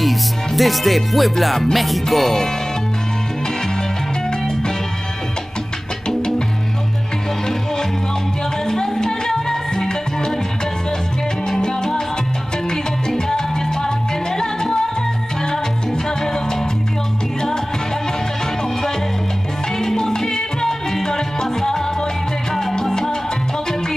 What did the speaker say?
Desde Puebla, México. No te pido perdón, aunque a veces te llores y te jure mil veces que nunca más. No te pido te calles para que me la guardes. Seamos sinceros y Dios dirá, ya no te pido fe. Es imposible olvidar el pasado y dejar pasar. No te pido.